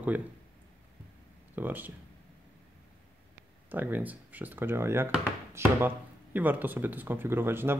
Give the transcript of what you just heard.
Zobaczcie. Tak więc wszystko działa jak trzeba i warto sobie to skonfigurować.